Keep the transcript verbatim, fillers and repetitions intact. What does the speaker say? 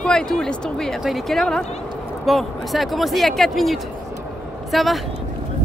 Quoi et tout, laisse tomber. Attends, il est quelle heure là? Bon, ça a commencé il y a quatre minutes. Ça va.